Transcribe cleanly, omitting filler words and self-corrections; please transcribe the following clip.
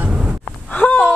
โห